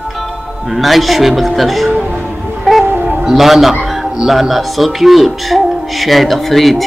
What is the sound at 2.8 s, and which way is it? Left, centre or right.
Music, right.